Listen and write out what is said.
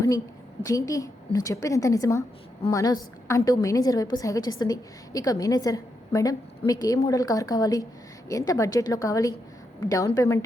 రోహిణి, ఏంటి నువ్వు చెప్పేదంతా నిజమా మనోజ్ అంటూ మేనేజర్ వైపు సైగ చేస్తుంది. ఇక మేనేజర్, మేడం మీకు ఏ మోడల్ కార్ కావాలి, ఎంత బడ్జెట్లో కావాలి, డౌన్ పేమెంట్?